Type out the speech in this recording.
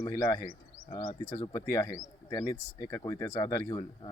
महिला आहे, तिचा जो पती आहे त्यांनीच एका कोयत्याचा आधार घेऊन.